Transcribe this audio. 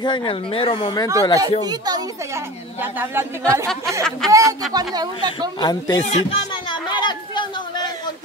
En el mero momento de la acción. Antecito, dice, ya está hablando igual. Ve que cuando se junta conmigo. Antecito. En la mera acción no me hubiera encontrado.